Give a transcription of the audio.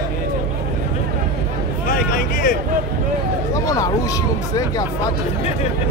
Kama unarushi msenge afate.